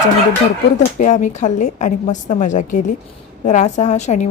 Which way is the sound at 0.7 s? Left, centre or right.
Left.